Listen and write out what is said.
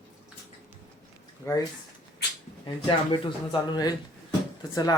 गाईस, यांचे आंबे टोचणं चालू राहील, तर चला.